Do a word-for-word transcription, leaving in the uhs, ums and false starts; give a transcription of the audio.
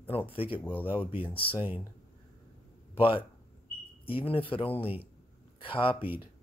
I don't think it will. That would be insane. But even if it only copied